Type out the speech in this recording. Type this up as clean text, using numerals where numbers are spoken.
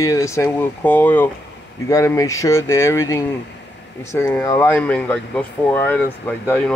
The same with coil. You got to make sure that everything is in alignment, like those four items like that.